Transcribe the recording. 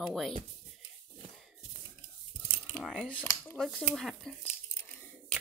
Oh wait. Alright, so let's see what happens.